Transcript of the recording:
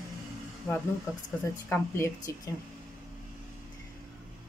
В одном, как сказать, комплектике.